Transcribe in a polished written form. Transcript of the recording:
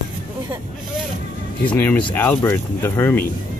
His name is Albert the Hermie.